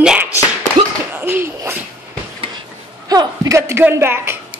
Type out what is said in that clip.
Next! Huh, we got the gun back.